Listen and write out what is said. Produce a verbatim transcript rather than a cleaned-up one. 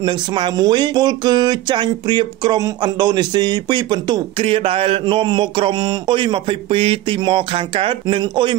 និងស្មើមួយ ពលគឺចាញ់ប្រៀបក្រុមឥណ្ឌូនេស៊ីពីរពិន្ទុ គ្រាដែលនាំមកក្រុមអ៊ុយម្ភៃពីរទីម៉ខាងកើត និងអ៊ុយ។